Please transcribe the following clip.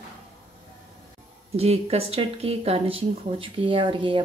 जी custard की garnishing हो चुकी है और ये।